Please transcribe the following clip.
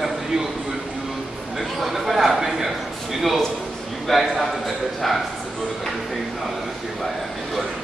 To you, look what happening here. You know, you guys have the better chances to do the better things now. Let me see why. Because